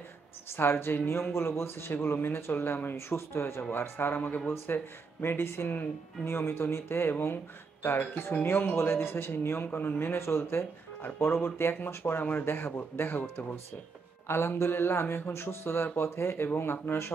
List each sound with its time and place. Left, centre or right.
0.6 s a man's voice: left
1.3 s speech: left
2.1 s a man's voice: left
3.2 s speech: left
4.0 s a man's voice: left
10.1 s a man's voice: left
13.2 s speech: left
14.2 s a man's voice: left